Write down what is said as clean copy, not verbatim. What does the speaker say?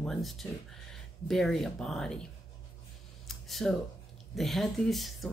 Ones to bury a body. So they had these